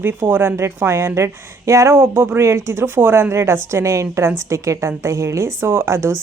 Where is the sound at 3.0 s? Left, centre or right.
Right.